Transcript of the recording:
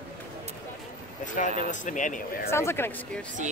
It's not like they listen to me anyway. Sounds like an excuse.